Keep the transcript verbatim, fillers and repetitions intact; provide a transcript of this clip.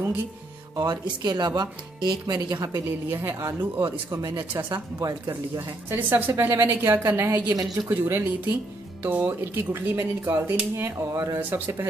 लूँगी। और इसके अलावा एक मैंने यहाँ पे ले लिया है आलू और इसको मैंने अच्छा सा बॉईल कर लिया है। चलिए सबसे पहले मैंने क्या करना है, ये मैंने जो खजूरें ली थी तो इनकी गुठली मैंने निकाल देनी है। और सबसे पहले।